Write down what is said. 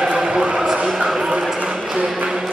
For Portland State, number 14, Jeremy.